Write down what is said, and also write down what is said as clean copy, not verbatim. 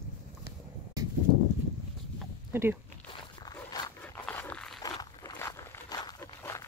I do.